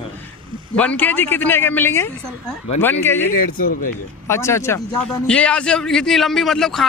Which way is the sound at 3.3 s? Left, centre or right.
Left.